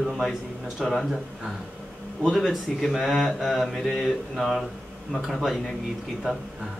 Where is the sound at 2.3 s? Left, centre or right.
Centre.